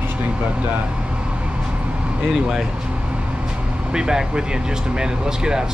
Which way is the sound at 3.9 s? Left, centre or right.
Centre.